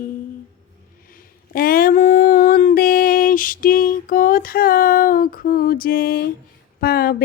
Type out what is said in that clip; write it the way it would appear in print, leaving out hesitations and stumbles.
এমন দেশটি কোথাও খুঁজে পাবে।